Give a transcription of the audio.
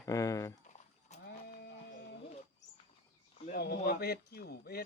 เออ เริ่ม ว่าไปเฮ็ดคิ้วไปเฮ็ด